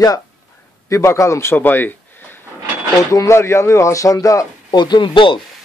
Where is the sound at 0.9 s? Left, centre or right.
Left.